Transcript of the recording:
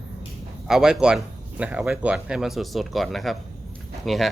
เอาไว้ก่อนนะเอาไว้ก่อนให้มันสดๆก่อนนะครับ นี่ฮะ